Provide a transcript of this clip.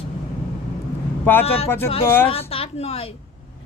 5 আর 5 10। 7, 8, 9।